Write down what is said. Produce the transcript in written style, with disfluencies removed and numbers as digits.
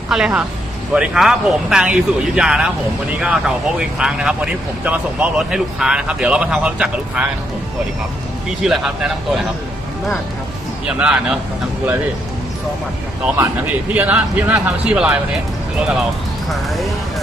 เอาเลยค่ะ สวัสดีครับผมตังอีซูซุอยุธยานะครับผมวันนี้ก็กลับมาพบกันอีกครั้งนะครับ วันนี้ผมจะมาส่งมอบรถให้ลูกค้านะครับเดี๋ยวเรามาทำความรู้จักกับลูกค้ากันนะครับผมสวัสดีครับพี่ชื่ออะไรครับแนะนำตัวหน่อยครับ อำนาจครับ พี่อำนาจเนอะนามสกุลอะไรพี่ ซอมัดครับ ตอหมัดนะพี่พี่อำนาจทำอาชีพอะไรวันนี้ซื้อรถกับเรา ขาย